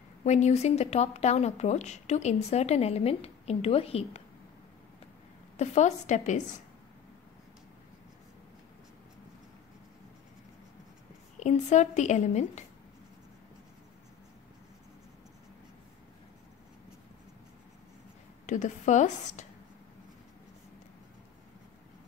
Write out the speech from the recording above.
when using the top-down approach to insert an element into a heap. The first step is insert the element to the first